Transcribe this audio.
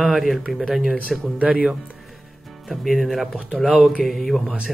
El primer año del secundario, también en el apostolado que íbamos a hacer.